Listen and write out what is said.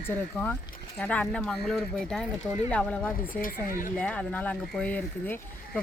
வச்சுருக்கோம். ஏன்னா அண்ணன் மங்களூர் போயிட்டான். எங்கள் தொழில் அவ்வளோவா விசேஷம் இல்லை, அதனால் அங்கே போய் இருக்குது. இப்போ.